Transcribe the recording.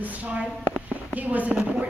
Time. He was an important